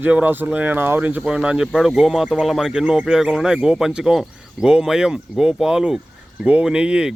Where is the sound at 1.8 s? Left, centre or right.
Centre.